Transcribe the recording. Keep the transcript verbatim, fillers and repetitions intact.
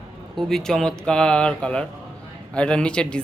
খুবই চমৎকার কালার। আর এটার নিচের।